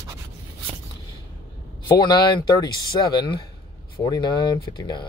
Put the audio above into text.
49, 37, 49, 59.